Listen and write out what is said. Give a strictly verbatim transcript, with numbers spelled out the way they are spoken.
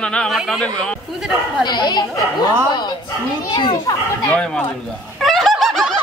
না না, আমারটা দেখবে। তুমি তো এটা খুব ভালো। One two three. জয় মা দুর্গা।